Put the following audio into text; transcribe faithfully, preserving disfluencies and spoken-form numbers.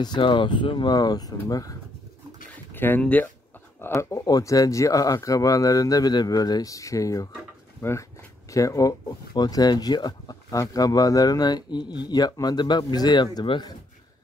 Sağ olsun, var olsun bak. Kendi otelci akrabalarında bile böyle şey yok. Bak o otelci akrabalarına yapmadı, bak bize yaptı bak.